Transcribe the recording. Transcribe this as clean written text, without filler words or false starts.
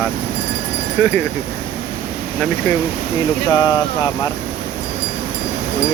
Namiss ko yung ilog sa Samar. Yung